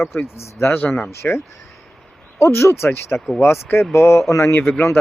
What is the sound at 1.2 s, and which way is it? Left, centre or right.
Speech, left.